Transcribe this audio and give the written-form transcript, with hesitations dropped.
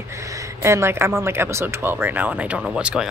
And like I'm on like episode 12 right now and I don't know what's going on.